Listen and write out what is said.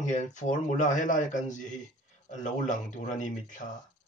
Hian formula helai kan ziah hi a lo lang tur a ni mitthla.